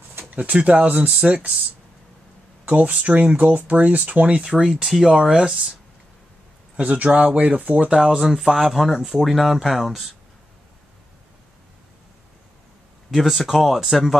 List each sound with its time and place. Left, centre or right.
0.2 s speech: right
2.6 s speech: right
4.4 s speech: centre
6.8 s speech: right
7.9 s speech: centre
8.2 s speech: centre
13.1 s speech: centre